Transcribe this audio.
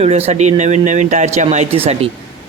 व्हिडिओसाठी, नवीन नवीन टायरच्या माहितीसाठी.